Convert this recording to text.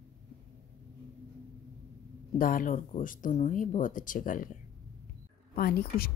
दाल और गोश्त दोनों ही बहुत अच्छे गल गए। पानी खुश्क।